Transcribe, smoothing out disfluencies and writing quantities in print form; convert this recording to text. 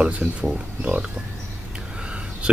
Collegeinfo.com. So